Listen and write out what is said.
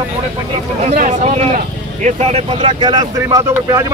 15.25, 15, 15.25, ये 15.5 कैलाश श्री माधव प्याज।